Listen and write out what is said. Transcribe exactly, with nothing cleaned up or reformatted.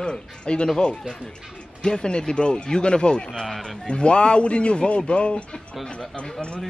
Are you gonna vote? Definitely. Definitely, bro. You gonna vote? Nah, I don't think. Why wouldn't you vote, bro? Because I'm, I'm not.